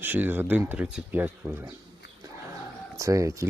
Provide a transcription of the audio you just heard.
6 годин 35 хвилин. Це я тільки.